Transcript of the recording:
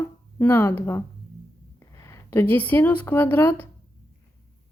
На 2. Тоді синус квадрат.